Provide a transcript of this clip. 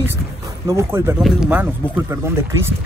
No busco el perdón de humanos, busco el perdón de Cristo.